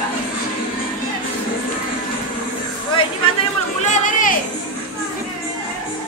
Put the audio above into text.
Woi, ini patutnya mula-mula tadi.